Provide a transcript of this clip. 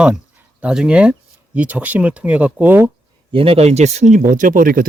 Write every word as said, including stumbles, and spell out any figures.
나중에 이 적심을 통해 갖고 얘네가 이제 순이 멎어 버리거든요.